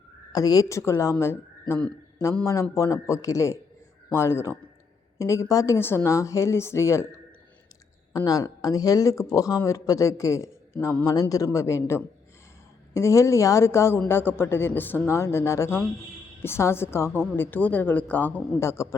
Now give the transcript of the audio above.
அதை ஏற்றுக்கொள்ளாமல் நம் மனம் போன போக்கிலே வாழ்கிறோம். இன்றைக்கி பார்த்தீங்கன்னு சொன்னால், hell is real. ஆனால் அந்த ஹெல்லுக்கு போகாமல் இருப்பதற்கு நாம் மனம் திரும்ப வேண்டும். இந்த ஹெல் யாருக்காக உண்டாக்கப்பட்டது என்று சொன்னால், இந்த நரகம் பிசாசுக்காகவும் அவருடைய தூதர்களுக்காகவும் உண்டாக்கப்பட்டது.